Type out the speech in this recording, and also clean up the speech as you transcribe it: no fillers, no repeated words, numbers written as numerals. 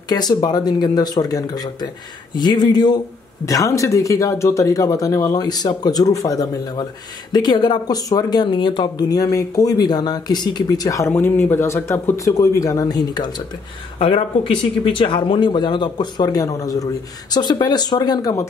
कैसे 12 दिन के अंदर स्वर ज्ञान कर सकते हैं। ये वीडियो ध्यान से देखिएगा, जो तरीका बताने वाला हूँ इससे आपको जरूर फायदा मिलने वाला है। देखिए, अगर आपको स्वर ज्ञान नहीं है तो आप दुनिया में कोई भी गाना किसी के पीछे हारमोनियम नहीं बजा सकते, आप खुद से कोई भी गाना नहीं निकाल सकते। अगर आपको किसी के पीछे हारमोनियम बजाना तो आपको स्वर ज्ञान होना जरूरी है। सबसे पहले स्वर ज्ञान का मतलब।